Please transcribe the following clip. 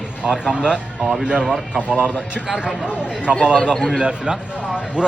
Arkamda abiler var. Kafalarda. Çık arkamdan. Kafalarda huniler falan.